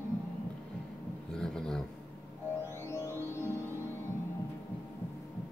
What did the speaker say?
You never know.